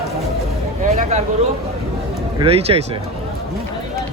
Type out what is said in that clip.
এটা কার গরু? এটাই চাইছে।